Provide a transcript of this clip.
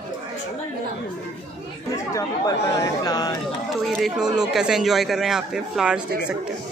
तो ये देख लो लोग कैसे एंजॉय कर रहे हैं यहाँ पे, फ्लावर्स देख सकते हैं।